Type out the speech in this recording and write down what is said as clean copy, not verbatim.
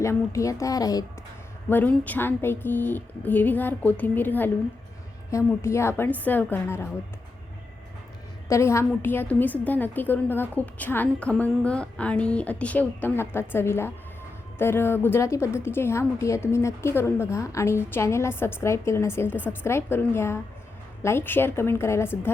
आपल्या मुठिया तयार आहेत. वरून छानपैकी हिरवीगार कोथिंबीर घालून ह्या मुठिया आपण सर्व करणार आहोत. तर ह्या मुठिया तुम्हीसुद्धा नक्की करून बघा, खूप छान खमंग आणि अतिशय उत्तम लागतात चवीला. तर गुजराती पद्धतीच्या ह्या मुठिया तुम्ही नक्की करून बघा आणि चॅनेलला सबस्क्राईब केलं नसेल तर सबस्क्राईब करून घ्या. Like, share, comment करायलासुद्धा.